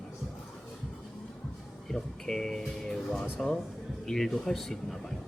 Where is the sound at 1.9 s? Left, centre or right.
Centre.